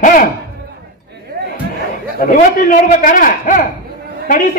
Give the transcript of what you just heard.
ಇವತ್ತಿನ ನೋಡ್ಬೇಕಾರ ಕಡಿ.